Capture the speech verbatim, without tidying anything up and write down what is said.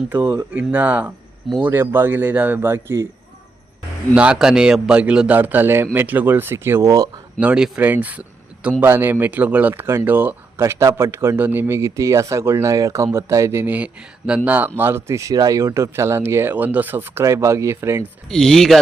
ಅಂತೂ ಇನ್ನ ಮೂರು ಹೆಬ್ಬಾಗಿಲು ಇದ್ದಾವೆ ಬಾಕಿ. ನಾಲ್ಕನೇ ಹೆಬ್ಬಾಗಿಲು ದಾಟ್ತಲೇ ಮೆಟ್ಲುಗಳು ಸಿಕ್ಕಿವು ನೋಡಿ ಫ್ರೆಂಡ್ಸ್. ತುಂಬಾ ಮೆಟ್ಲುಗಳು ಹತ್ಕೊಂಡು ಕಷ್ಟಪಟ್ಕೊಂಡು ನಿಮಗೆ ಇತಿಹಾಸಗಳನ್ನ ಹೇಳ್ಕೊಂಬರ್ತಾ ಇದ್ದೀನಿ. ನನ್ನ ಮಾರುತಿ ಶಿರಾ ಯೂಟ್ಯೂಬ್ ಚಾನಲ್ಗೆ ಒಂದು ಸಬ್ಸ್ಕ್ರೈಬ್ ಆಗಿ ಫ್ರೆಂಡ್ಸ್. ಈಗ.